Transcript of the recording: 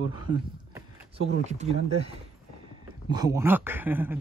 속으로는 기쁘긴 한데 뭐 워낙.